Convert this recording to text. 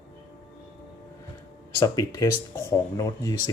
Speed Test ของ Note 20